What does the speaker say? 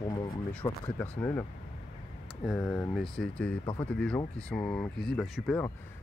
Mes choix très personnels. Mais parfois, tu as des gens qui se disent bah, super,